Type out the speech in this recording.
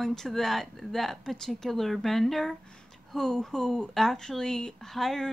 To that particular vendor who actually hires.